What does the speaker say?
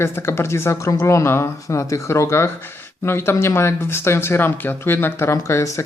Jest taka bardziej zaokrąglona na tych rogach, no i tam nie ma jakby wystającej ramki, a tu jednak ta ramka jest.